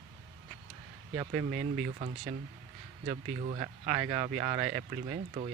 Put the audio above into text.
यहाँ पे main Bihu function जब बिहू है आएगा, अभी आ रहा है अप्रैल में, तो।